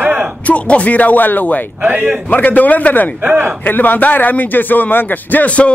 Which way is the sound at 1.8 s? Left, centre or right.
Right.